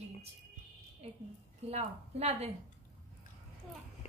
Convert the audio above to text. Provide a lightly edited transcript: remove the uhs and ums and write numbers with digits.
एक मिनट, खिलाओ, खिला दे।